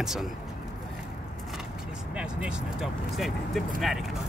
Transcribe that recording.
His imagination, I don't say diplomatic.